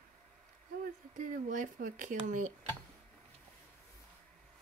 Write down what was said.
That was the wife will kill me.